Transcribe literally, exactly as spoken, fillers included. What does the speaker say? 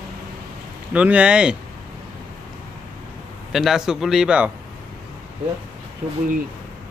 นู่นไง เป็นดาสูบบุหรี่เปล่า เออสูบบุหรี่.